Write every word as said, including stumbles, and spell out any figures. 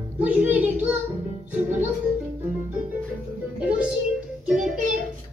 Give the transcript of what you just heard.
Moi, je vais avec toi, c'est mon enfant. Et aussi, tu veux payer.